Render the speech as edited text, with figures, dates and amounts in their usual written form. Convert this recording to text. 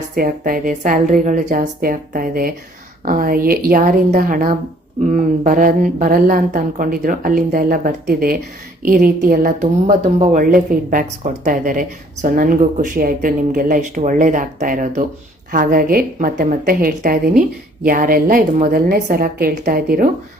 ಜಾಸ್ತಿ ಆಗ್ತಾ ಇದೆ, ಸ್ಯಾಲ್ರಿಗಳು ಜಾಸ್ತಿ ಆಗ್ತಾ ಇದೆ. ಯಾರಿಂದ ಹಣ ಬರಲ್ಲ ಅಂತ ಅಂದ್ಕೊಂಡಿದ್ರು, ಅಲ್ಲಿಂದ ಎಲ್ಲ ಬರ್ತಿದೆ. ಈ ರೀತಿ ಎಲ್ಲ ತುಂಬ ತುಂಬ ಒಳ್ಳೆ ಫೀಡ್ಬ್ಯಾಕ್ಸ್ ಕೊಡ್ತಾ ಇದ್ದಾರೆ. ಸೊ ನನಗೂ ಖುಷಿ ಆಯಿತು ನಿಮಗೆಲ್ಲ ಇಷ್ಟು ಒಳ್ಳೇದಾಗ್ತಾ ಇರೋದು. ಹಾಗಾಗಿ ಮತ್ತೆ ಮತ್ತೆ ಹೇಳ್ತಾ ಇದ್ದೀನಿ, ಯಾರೆಲ್ಲ ಇದು ಮೊದಲನೇ ಸಲ ಕೇಳ್ತಾ ಇದ್ದೀರೋ.